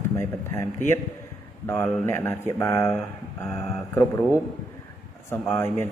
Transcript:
ថ្មីបន្ថែមទៀតដល់អ្នកអាណាព្យាបាលគ្រប់រូប សូមឲ្យមាន។